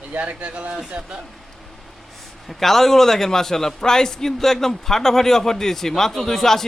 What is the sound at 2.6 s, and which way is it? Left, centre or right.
A man's voice, centre.